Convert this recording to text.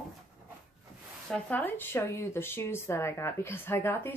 So I thought I'd show you the shoes that I got because I got these.